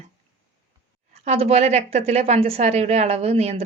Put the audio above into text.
അതുപോലെ രക്തത്തിലെ പഞ്ചസാരയുടെ അളവ്.